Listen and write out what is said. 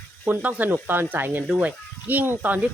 คุณต้องสนุกตอนจ่ายเงินด้วย ยิ่งตอนที่